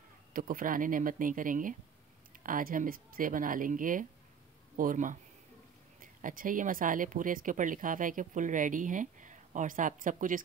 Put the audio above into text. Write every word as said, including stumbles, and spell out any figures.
तो कुफरान नेमत नहीं करेंगे। आज हम इससे बना लेंगे कोरमा। अच्छा, ये मसाले पूरे इसके ऊपर लिखा हुआ है कि फुल रेडी हैं और सब सब कुछ।